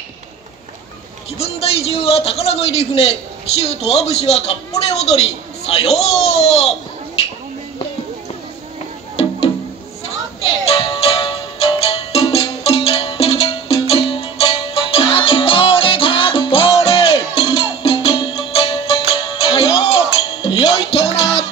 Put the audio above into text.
気分大臣は宝の入り船、紀州十和節はかっぽれ踊り、さよう。かっぽれかっぽれ。よいとな。